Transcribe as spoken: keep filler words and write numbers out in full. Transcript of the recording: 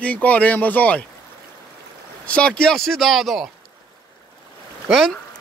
Aqui em Coremas, olha. Isso aqui é a cidade, ó. Vendo?